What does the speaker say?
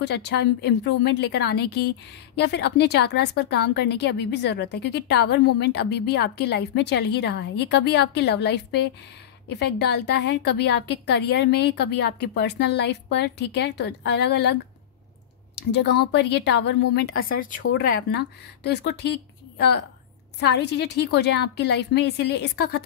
कुछ अच्छा इम्प्रूवमेंट लेकर आने की या फिर अपने चाक्रास पर काम करने की अभी भी ज़रूरत है, क्योंकि टावर मोमेंट अभी भी आपकी लाइफ में चल ही रहा है। ये कभी आपकी लव लाइफ पे इफ़ेक्ट डालता है, कभी आपके करियर में, कभी आपकी पर्सनल लाइफ पर, ठीक है। तो अलग अलग जगहों पर ये टावर मोमेंट असर छोड़ रहा है अपना। तो इसको ठीक सारी चीज़ें ठीक हो जाएं आपकी लाइफ में, इसीलिए इसका ख़त्म।